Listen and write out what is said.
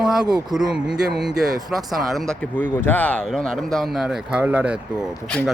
하고 구름 뭉게뭉게 수락산 아름답게 보이고, 자, 이런 아름다운 날에 가을날에 또 복싱.